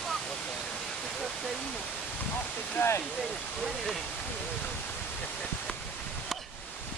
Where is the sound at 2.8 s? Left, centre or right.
Left.